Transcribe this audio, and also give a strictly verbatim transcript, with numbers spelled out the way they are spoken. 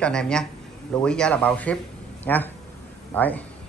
Cho anh em nha. Lưu ý giá là bao ship nha. Đấy.